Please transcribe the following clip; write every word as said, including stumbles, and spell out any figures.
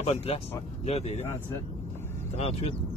Bonne place. Ouais. Là, t'es là. trente-sept. trente-huit.